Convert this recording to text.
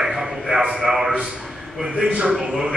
A couple thousand dollars. When things are below